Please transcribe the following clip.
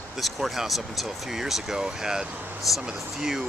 This courthouse, up until a few years ago, had some of the few